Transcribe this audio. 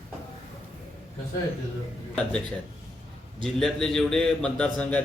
कसं आहे त्याचं? अध्यक्ष आहेत. जिल्ह्यातले जेवढे मतदारसंघ आहेत.